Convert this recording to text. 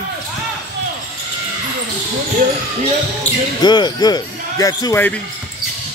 Good, good. You got two, AB.